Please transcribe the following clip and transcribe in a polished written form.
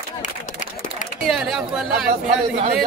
لأفضل لاعب في هذه الليلة.